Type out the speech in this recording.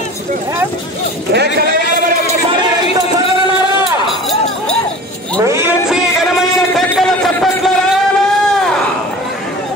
కేకలేయాలి మరి ఒక్కసారి రైతు సోదరులారా. మీ నుంచి ఘనమైన కేకలు చప్పట్లు రావాలా?